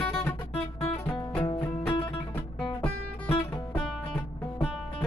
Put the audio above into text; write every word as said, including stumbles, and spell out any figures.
(no speech)